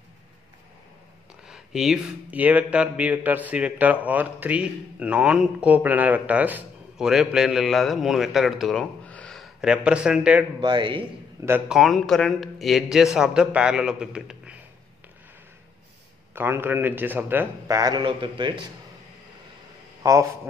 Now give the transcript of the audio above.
If A vector, B vector, C vector are three non-coplanar vectors, ஒரே பிளேனில் இல்லாத மூணு vector எடுத்துக்கிறோம், represented by the concurrent edges of the parallelepiped, concurrent edges of the parallelepipeds of.